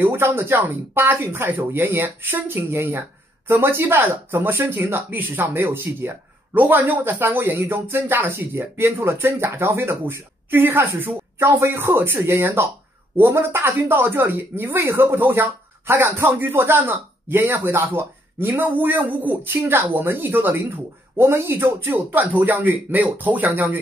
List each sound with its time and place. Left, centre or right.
0.0 s speech: right